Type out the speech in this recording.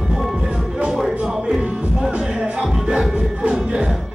Don't worry about me. Hold your head, I'll be back when it cool down.